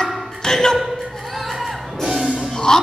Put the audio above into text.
Lục.